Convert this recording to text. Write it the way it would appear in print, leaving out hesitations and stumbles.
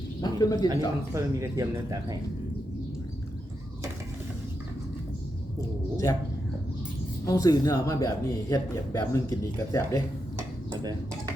มาขึ้นมากิน อันนี้ ต่อ มันค่อยมีกระเทียมเนื้อตักให้ โอ้โห แซ่บเอาซื้อเนื้อมาแบบนี้เฮ็ดแบบหนึงกินอีกก็แซ่บเด้ แบบไหน